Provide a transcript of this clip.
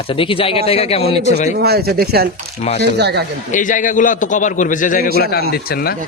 আচ্ছা, দেখি জায়গা টায়গা কেমন নিচ্ছে ভাই। হয়েছে দেখছেন, সেই জায়গা কিন্তু। এই জায়গাগুলো তো কভার করবে, যে জায়গাগুলো টান দিচ্ছেন না।